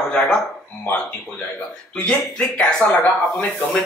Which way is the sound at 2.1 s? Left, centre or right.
Centre.